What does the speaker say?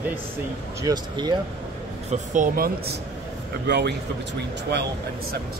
This seat just here for 4 months, rowing for between 12 and 17.